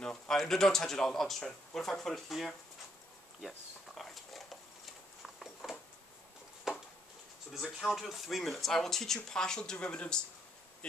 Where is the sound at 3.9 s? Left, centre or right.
Centre.